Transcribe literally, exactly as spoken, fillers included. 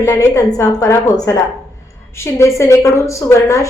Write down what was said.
लढल्याने त्यांचा पराभव झाला. शिंदे सेनेकडून सुवर्णा.